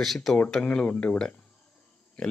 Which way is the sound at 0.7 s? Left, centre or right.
Centre.